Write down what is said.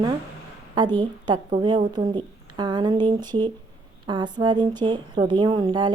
అది తక్కువే అవుతుంది. ఆనందించి ఆస్వాదించే హృదయం ఉండాలి.